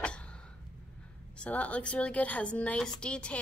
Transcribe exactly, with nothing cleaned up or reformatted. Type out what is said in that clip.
So that looks really good, has nice detail.